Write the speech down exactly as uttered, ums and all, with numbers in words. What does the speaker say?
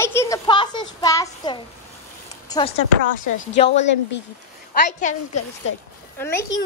Making the process faster. Trust the process. Joel Embiid. All right, Kevin, good. It's good. I'm making.